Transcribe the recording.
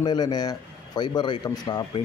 ಮೇಲೇ fibre ಐಟಮ್ಸ್ನ paint.